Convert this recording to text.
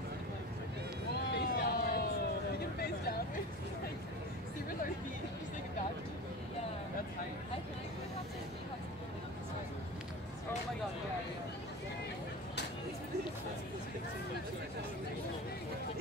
Face downwards. We can face downwards. Like, see with our feet, just like back. Yeah. That's height. I feel like we have to be concentrating on this one. Oh my god, yeah.